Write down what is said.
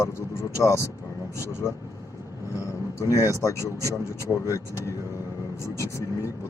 Bardzo dużo czasu, powiem Wam szczerze. To nie jest tak, że usiądzie człowiek i wrzuci filmik, bo